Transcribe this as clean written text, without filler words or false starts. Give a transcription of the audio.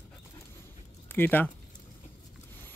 Kita.